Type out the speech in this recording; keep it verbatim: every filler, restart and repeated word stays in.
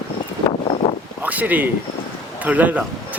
확실히 덜 달다.